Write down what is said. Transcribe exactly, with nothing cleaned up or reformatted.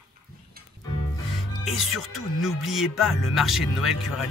Et surtout, n'oubliez pas le marché de Noël qui aura